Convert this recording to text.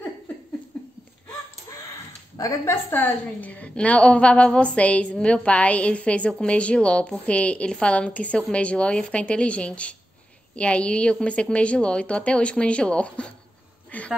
Larga de bestagem, menina. Não, eu vou falar pra vocês. Meu pai, ele fez eu comer jiló, porque ele falando que se eu comer jiló, eu ia ficar inteligente. E aí eu comecei a comer jiló, e tô até hoje comendo jiló. E tá.